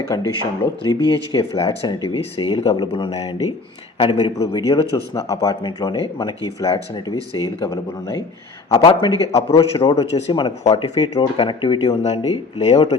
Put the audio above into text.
కండిషన్లో 3 BHK flats అనేటివి సేల్కి అవైలబుల్ ఉన్నాయండి. అండ్ మీరు ఇప్పుడు వీడియోలో చూస్తున్న అపార్ట్మెంట్లోనే మనకి ఫ్లాట్స్ అనేటివి సేల్కి అవైలబుల్ ఉన్నాయి. అపార్ట్మెంట్కి అప్రోచ్ రోడ్ వచ్చేసి మనకు 40 feet road connectivity ఉందండి. లేఅవుట్.